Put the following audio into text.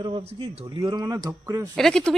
ভাবছি কি ধুলি ওর মানে ধপ করে। এটা কি তুমি?